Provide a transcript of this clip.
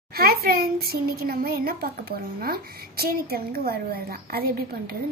Hi friends, இன்றைக்கி நம்ம என்ன பார்க்க போகிறோம்னா சேனைக்கிழங்கு வறுவல் தான். அது எப்படி பண்ணுறது?